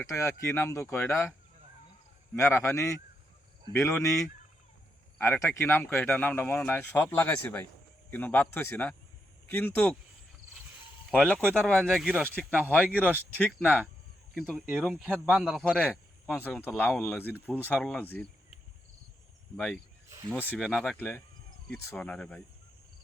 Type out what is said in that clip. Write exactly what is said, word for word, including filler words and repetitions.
একটা কি নাম তো কয়টা, মেরাফানি, বেলুনি, আরেকটা কি নাম কয়, এটা নামটা মনে নাই। সব লাগাইছি ভাই, কিন্তু বাদ থইছি না। কিন্তু হয়লে কইতার পারেন যে গিরস ঠিক না, হয় গিরস ঠিক না, কিন্তু এরম ক্ষেত বান্ধার পরে কমসে কম তো লাউন লাগছে, ফুল সারন লাগছে ভাই। নসিবে না থাকলে কিচ্ছু হয় না রে ভাই।